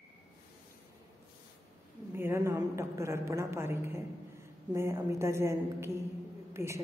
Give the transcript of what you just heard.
मेरा नाम डॉक्टर अर्पणा पारेख है। मैं अमिता जैन की पेशेंट।